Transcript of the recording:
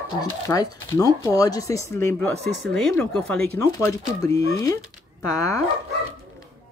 A gente faz, não pode, vocês se lembram que eu falei que não pode cobrir, tá?